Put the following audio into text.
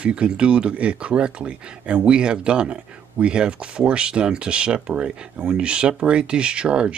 You can do it correctly, and we have done it. We have forced them to separate. And when you separate these charges,